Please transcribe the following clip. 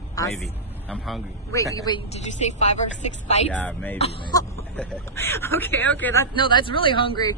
Maybe. I'm hungry. Wait, wait, did you say 5 or 6 bites? Yeah, maybe. Okay, that's really hungry.